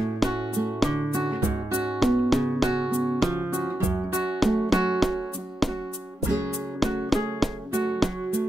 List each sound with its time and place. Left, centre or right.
0.2 s music: centre
6.8 s music: centre